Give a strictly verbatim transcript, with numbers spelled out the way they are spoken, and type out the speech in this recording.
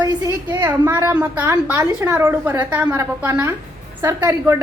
છે કે અમારા મકાન બાલિસણા રોડ ઉપર હતા, મારા પપ્પાના સરકારી ગોડાઉન.